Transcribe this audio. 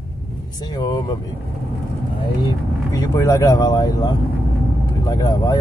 Senhor, meu amigo. Aí pediu pra eu ir lá gravar lá, ele lá. Pra ir lá gravar.